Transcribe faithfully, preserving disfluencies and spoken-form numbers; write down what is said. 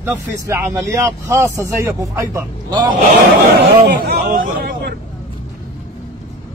تنفذ في عمليات خاصة زيكم أيضا. الله.